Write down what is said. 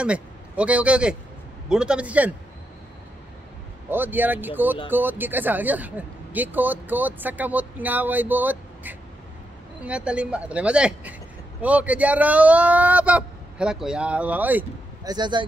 Me. Okay. Bunot ta magician. Oh, diara gikuot-kuot gikasa. Gikuot-kuot sa kamot nga way buot. Nga talima, talima day. Okay, diara. Oh, pap. Hala ko yawa oy. Ay sa.